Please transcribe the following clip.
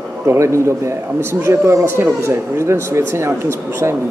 V dohledné době. A myslím, že to je vlastně dobře, protože ten svět se nějakým způsobem